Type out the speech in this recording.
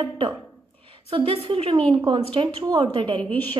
So this will remain constant throughout the derivation.